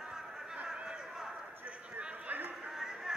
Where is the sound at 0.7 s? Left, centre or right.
Centre.